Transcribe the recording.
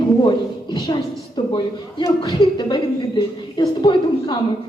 В горі, і в щасті з тобою. Я укрию тебе від біди. Я з тобою думками.